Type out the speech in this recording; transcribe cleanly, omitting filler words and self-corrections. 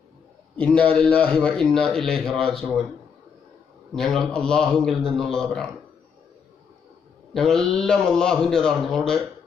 ഇന്നാ ലില്ലാഹി വ ഇന്നാ ഇലൈഹി റാജിഊൻ. ഞങ്ങൾ അള്ളാഹുവിൽ നിന്നുള്ളവരാണ്. ഞങ്ങളെല്ലാം അള്ളാഹുവിന്റേതാണ്. ഞങ്ങളുടെ